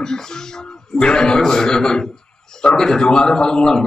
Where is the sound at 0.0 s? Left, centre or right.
Centre.